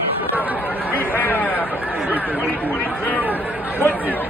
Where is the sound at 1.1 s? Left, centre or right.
Left.